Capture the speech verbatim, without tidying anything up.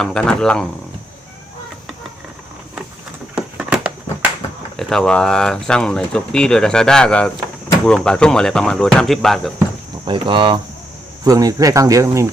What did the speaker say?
ำขนาดลัง แต่ถ้าว่าสั่งใน Shopee โดยลาซาด้าก็รวมการส่งมาเลยประมาณร้อยสามสิบบาทครับต่อไปก็ เฟืองนี่แค่ครั้งเดียวไม่มี